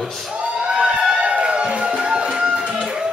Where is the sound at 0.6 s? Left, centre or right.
Right.